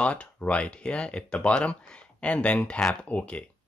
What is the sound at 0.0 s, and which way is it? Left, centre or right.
Speech, centre.